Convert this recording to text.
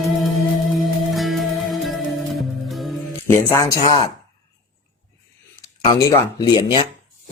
เหรียญสร้างชาติ เอางี้ก่อน เหรียญเนี้ย